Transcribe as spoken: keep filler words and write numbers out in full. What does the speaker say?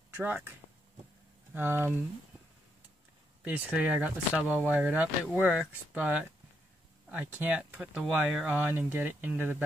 truck. Um, basically, I got the sub all wired up. It works, but I can't put the wire on and get it into the